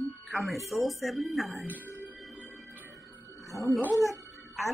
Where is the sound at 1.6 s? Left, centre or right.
Right.